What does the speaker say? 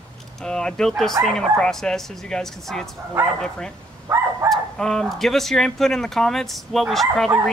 I built this thing in the process. As you guys can see, it's a lot different. Give us your input in the comments, what we should probably